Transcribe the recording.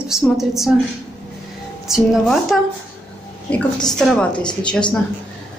Смотрится темновато и как-то старовато, если честно.